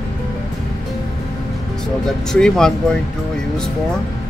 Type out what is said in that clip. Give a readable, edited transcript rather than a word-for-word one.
So the trim I'm going to use for